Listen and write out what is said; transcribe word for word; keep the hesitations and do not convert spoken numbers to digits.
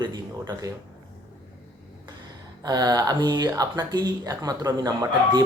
দিন ওটাকে। আমি আপনাকেই একমাত্র আমি নাম্বারটা দেব।